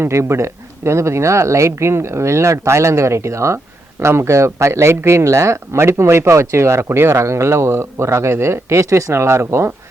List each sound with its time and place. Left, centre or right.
0.0 s speech: right